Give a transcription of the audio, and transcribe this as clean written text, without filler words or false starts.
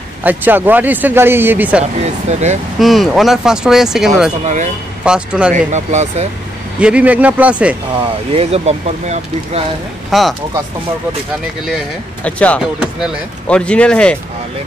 अच्छा, गुवाहाटी स्टेट गाड़ी है ये भी सर। गुवाहाटी स्टेट है। Owner first owner या सेकंड ओनर? है। फर्स्ट ओनर है। मैग्ना प्लस है। ये भी मैग्ना प्लस है। हाँ, ये जो बम्पर में आप दिख रहा है, हाँ, वो कस्टमर को दिखाने के लिए है। अच्छा, ये ओरिजिनल है। ओरिजिनल है। हाँ।